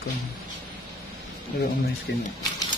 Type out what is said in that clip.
Pero ang nice kay mo.